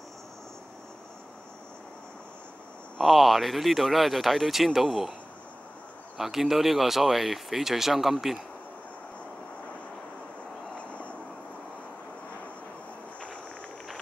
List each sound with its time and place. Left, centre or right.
3.0 s speech: centre
6.1 s speech: centre
10.8 s vehicle: left